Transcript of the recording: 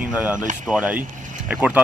Da história aí. É cortado.